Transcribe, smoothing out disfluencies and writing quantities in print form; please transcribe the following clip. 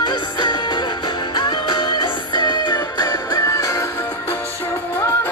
Honestly, I wanna see you be brave with what you wanna.